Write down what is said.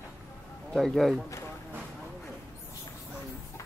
ចែកយាយ។